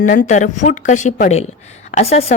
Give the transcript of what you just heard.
नंतर फूट कशी पडेल असा.